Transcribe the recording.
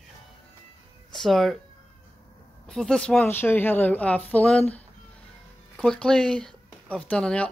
So for this one, I'll show you how to fill in quickly. I've done an